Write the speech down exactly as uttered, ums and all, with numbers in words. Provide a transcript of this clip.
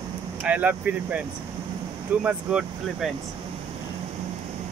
I love Philippines. Too much good Philippines.